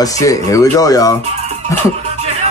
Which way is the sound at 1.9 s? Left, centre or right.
Centre.